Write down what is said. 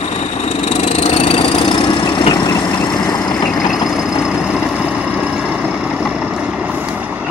(no speech)